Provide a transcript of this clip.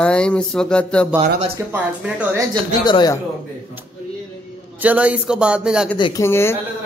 Time इस वक्त 12:05 हो रहे हैं, जल्दी करो यार। चलो इसको बाद में जाके देखेंगे।